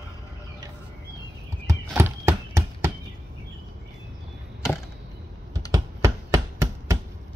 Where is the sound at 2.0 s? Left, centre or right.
Centre.